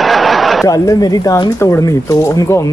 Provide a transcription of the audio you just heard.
चल मेरी टांग नहीं तोड़नी। तो उनको।